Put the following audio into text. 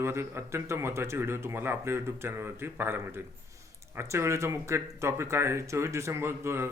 अत्यंत महत्त्वाचे व्हिडिओ तुम्हाला आपल्या यूट्यूब चॅनलवरती पाहायला मिळतील. आजच्या व्हिडिओचा मुख्य टॉपिक काय आहे? 24 डिसेंबर दोन